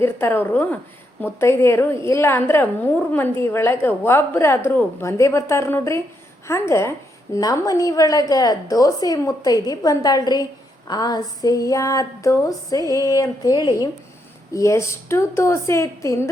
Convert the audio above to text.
ಇರ್ತಾರವರು ಮುತ್ತೈದೆಯರು. ಇಲ್ಲ ಅಂದ್ರೆ ಮೂರು ಮಂದಿ ಒಳಗೆ ಒಬ್ಬರಾದರೂ ಬಂದೇ ಬರ್ತಾರೆ ನೋಡ್ರಿ. ಹಂಗೆ ನಮ್ಮ ಮನೆ ಒಳಗೆ ದೋಸೆ ಮುತ್ತೈದಿ ಬಂದಾಳ್ರಿ. ಆಸೆಯ ದೋಸೆ ಅಂಥೇಳಿ ಎಷ್ಟು ದೋಸೆ ತಿಂದು.